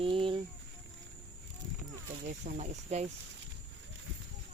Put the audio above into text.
Ito guys yung mais guys.